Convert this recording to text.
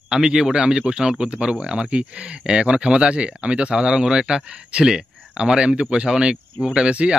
আমি কে বটে, আমি যে কোশ্চেন আউট করতে পারবো, আমার কি কোনো ক্ষমতা আছে? আমি তো সাধারণ ঘরের একটা ছেলে, আমার এমনিতে পয়সা অনেক খুবটা বেশি।